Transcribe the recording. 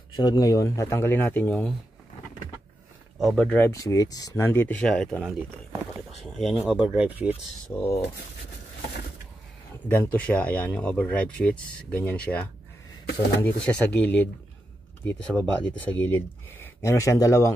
Sunod ngayon, tatanggalin natin yung overdrive switch. Nandito siya, ito nandito. Ipapakita ko sa inyo. Ayan yung overdrive switch. So ganito siya, ayan yung overdrive switch, ganyan siya. So nandito siya sa gilid, dito sa baba, dito sa gilid. Meron siyang dalawang